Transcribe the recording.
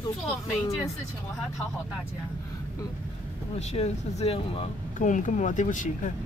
做每一件事情，我还要讨好大家。我现在是这样吗？跟我们跟妈妈对不起，你看。